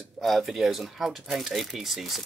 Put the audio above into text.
Videos on how to paint a PC. So